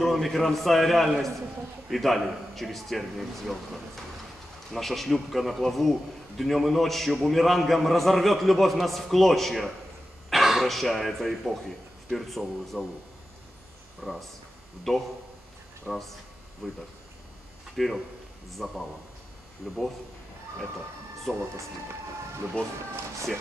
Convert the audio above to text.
Кромсая реальность и далее через тернии к звездам. Наша шлюпка на плаву днем и ночью бумерангом разорвет любовь нас в клочья, обращая этой эпохи в перцовую золу. Раз вдох, раз выдох. Вперед с запалом. Любовь — это золото слиток. Любовь всех.